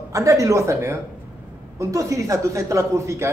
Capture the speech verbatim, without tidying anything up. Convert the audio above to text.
Anda di luar sana, untuk siri satu saya telah kongsikan.